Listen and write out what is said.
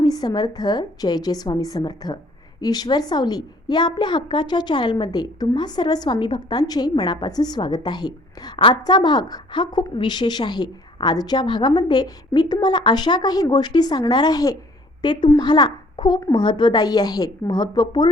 समर्थ, जय जय स्वामी समर्थ. ईश्वर सावली या आपल्या हक्काच्या चॅनलमध्ये तुम्हा सर्व स्वामी भक्तांचे मनापासून स्वागत आहे. आजचा भाग हा खूप विशेष आहे. आजच्या भागामध्ये मी तुम्हाला अशा काही गोष्टी सांगणार आहे, ते तुम्हाला खूप महत्त्वदायी आहेत, महत्त्वपूर्ण.